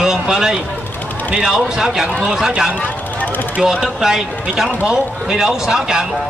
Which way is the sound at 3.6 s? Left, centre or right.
Centre.